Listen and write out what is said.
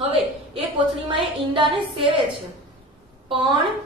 હવે એ કોથળીમાં એ ઈંડાને સેવે છે, પણ.